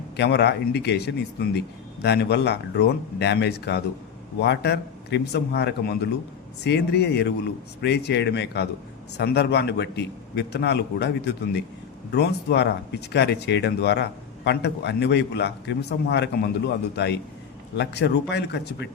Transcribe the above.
Camera indication ఇస్తుంది. దానివల్ల drone damage కాదు. వాటర్, క్రిమిసంహారక మందులు, సేంద్రియ ఎరువులు స్ప్రే చేయడమే కాదు, సందర్భాన్ని బట్టి విత్తనాలు కూడా విత్తుతుంది. డ్రోన్స్ ద్వారా పిచికారీ చేయడం ద్వారా పంటకు అన్ని వైపులా క్రిమిసంహారక మందులు అందుతాయి. ₹1,00,000 ఖర్చు పెట్టి.